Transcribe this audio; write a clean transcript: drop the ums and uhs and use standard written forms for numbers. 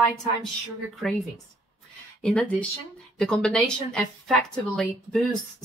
Nighttime sugar cravings. In addition, the combination effectively boosts